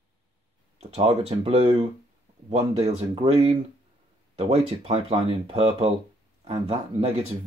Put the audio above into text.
The target in blue, won deals in green, the weighted pipeline in purple, and that negative